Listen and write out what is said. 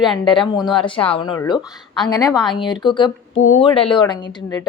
2.5-3 വർഷം ആവണുള്ളൂ. അങ്ങനെ വാങ്ങിയവർക്കൊക്കെ പൂവിടൽ തുടങ്ങിയിട്ടുണ്ട് കേട്ടോ.